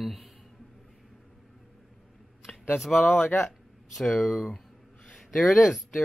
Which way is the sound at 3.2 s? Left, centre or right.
Left.